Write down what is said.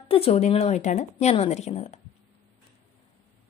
10 ചോദ്യങ്ങളുമായിട്ടാണ് ഞാൻ വന്നിരിക്കുന്നത്.